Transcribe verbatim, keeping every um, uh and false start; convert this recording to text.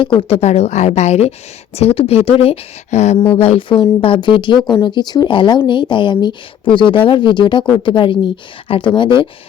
করতে পারো। আর বাইরে যেহেতু ভেতরে মোবাইল ফোন বা ভিডিও কোনো কিছু অ্যালাউ নেই, তাই আমি পুজো দেওয়ার ভিডিওটা করতে পারিনি। আর তোমাদের।